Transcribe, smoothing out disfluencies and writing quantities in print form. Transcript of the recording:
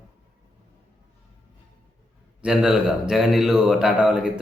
జనరల్గా జగన్ ఇల్లు టాటా వాళ్ళకి.